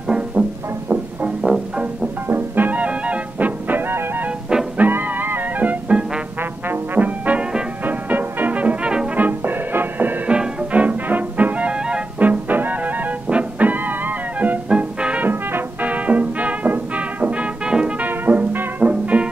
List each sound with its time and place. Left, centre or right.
0.3 s music: right
2.2 s music: right
6.7 s trombone: right
7.8 s music: right
10.2 s music: right
12.2 s music: right
14.7 s music: right
15.2 s music: right; by 18.0 s centre
18.0 s music: right
18.9 s music: right